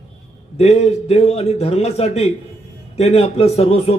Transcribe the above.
देश, देव आणि धर्मासाठी त्याने आपलं सर्वस्व.